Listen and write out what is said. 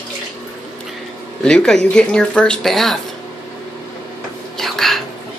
Luca, you getting your first bath. Luca.